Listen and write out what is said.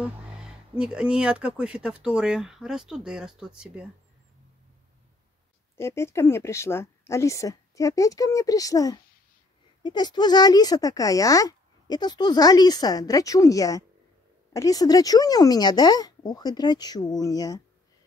Ни от какой фитофторы. Растут, да и растут себе. Ты опять ко мне пришла? Алиса, ты опять ко мне пришла? Это что за Алиса такая, а? Это что за Алиса? Драчунья. Алиса драчунья у меня, да? Ох и драчунья.